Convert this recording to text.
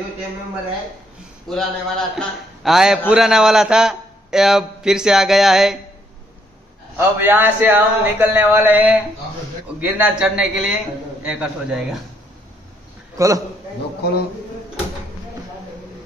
Team member है, पुराने वाला था। हाँ, ये पुराना वाला था, ये अब फिर से आ गया है। अब यहाँ से हम निकलने वाले हैं गिरनार चढ़ने के लिए। एक हो जाएगा। खोलो। खोलो।